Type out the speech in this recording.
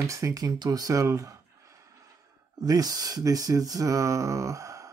I'm thinking to sell this. This is